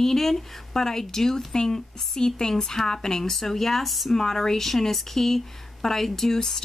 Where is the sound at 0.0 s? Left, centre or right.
Centre.